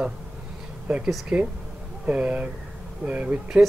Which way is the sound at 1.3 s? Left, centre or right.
Centre.